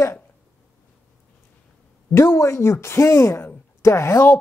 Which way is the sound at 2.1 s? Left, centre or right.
Left.